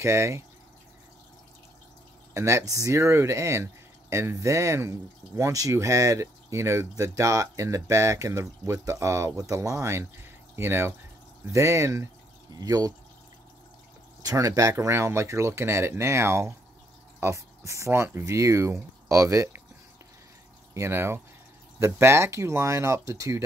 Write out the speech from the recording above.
Okay? And that's zeroed in. And then once you had, you know, the dot in the back and with the line, you know, then you'll turn it back around like you're looking at it now, a front view of it, you know. The back, you line up the two